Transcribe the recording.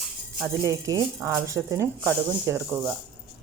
അതിലേക്ക് ആവശ്യത്തിന് കടുകും ചേർക്കുക.